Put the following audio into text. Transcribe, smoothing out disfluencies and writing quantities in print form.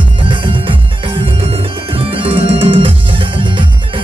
(no speech)